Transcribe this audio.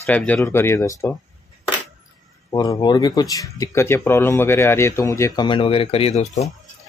Subscribe ज़रूर करिए दोस्तों। और भी कुछ दिक्कत या प्रॉब्लम वगैरह आ रही है तो मुझे कमेंट वगैरह करिए दोस्तों।